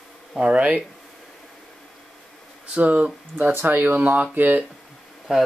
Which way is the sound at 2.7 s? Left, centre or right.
Right.